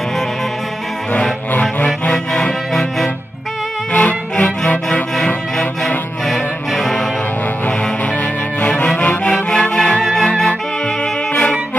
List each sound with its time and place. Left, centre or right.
1.5 s music: left
2.0 s music: left
3.9 s music: left
6.2 s music: centre
8.5 s music: left